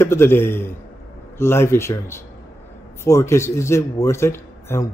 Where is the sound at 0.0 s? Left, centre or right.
Centre.